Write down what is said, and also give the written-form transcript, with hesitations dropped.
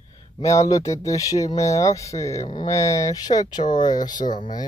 Man, I looked at this shit, man. I said, man, shut your ass up, man.